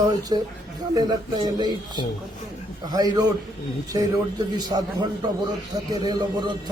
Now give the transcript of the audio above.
হয়েছে। জানেন, একটা NH high road, সেই রোড যদি 7 ঘন্টা অবরোধ থাকে, রেল অবরোধ।